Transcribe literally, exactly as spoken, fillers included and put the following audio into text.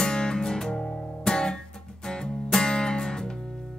(no speech)